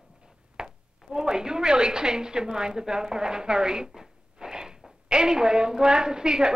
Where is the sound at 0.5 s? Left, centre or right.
Centre.